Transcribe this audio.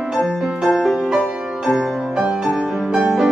(no speech)